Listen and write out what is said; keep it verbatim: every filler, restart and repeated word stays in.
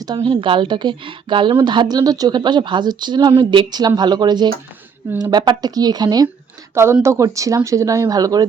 তো আমি এখানে গালটাকে গালের মধ্যে হাত দিলাম, তো চোখের পাশে ভাঁজ হচ্ছিলো। আমি দেখছিলাম ভালো করে যে ব্যাপারটা কী, এখানে তদন্ত করছিলাম, সেজন্য আমি ভালো করে।